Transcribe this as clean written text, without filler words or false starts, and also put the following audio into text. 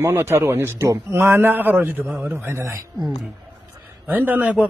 Maona taurwa nezvidhoma. Mwana akarwa nezvidhoma, vaenda naye. Vaenda naye.